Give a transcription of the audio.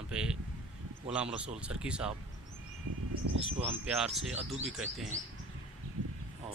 पे गुलाम रसूल सरकी साहब, इसको हम प्यार से अदू भी कहते हैं।